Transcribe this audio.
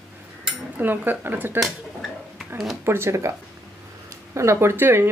നമുക്ക് അടച്ചിട്ട് അങ്ങ് പൊടിച്ചെടുക്കാം. കണ്ടോ, പൊടിച്ചു കഴിഞ്ഞു.